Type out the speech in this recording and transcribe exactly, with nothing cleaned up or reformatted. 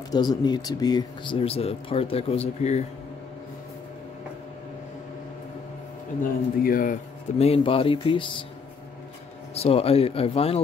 Doesn't need to be because there's a part that goes up here. And then the uh, the main body piece. So I, I vinyl.